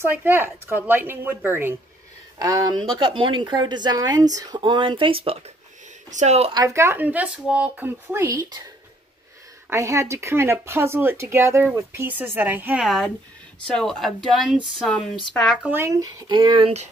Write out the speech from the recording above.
Like that. It's called Lightning Woodburning. Look up Morning Crow Designs on Facebook. So I've gotten this wall complete. I had to kind of puzzle it together with pieces that I had. So I've done some spackling and